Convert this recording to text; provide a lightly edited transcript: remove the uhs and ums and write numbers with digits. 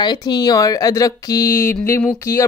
थी और अदरक की, लीमू की। और।